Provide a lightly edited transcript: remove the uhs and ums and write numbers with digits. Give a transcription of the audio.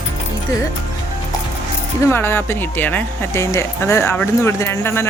ഇതും വളകാപ്പിന് കിട്ടിയാണേ മറ്റേതിന്റെ. അത് അവിടുന്ന് ഇവിടുന്ന് രണ്ടെണ്ണം.